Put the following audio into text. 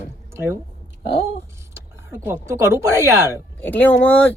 એવું? હો. કોક તો કરવું પડે યાર. એટલે આમાં.